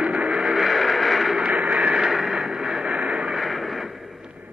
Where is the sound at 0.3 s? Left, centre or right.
Centre.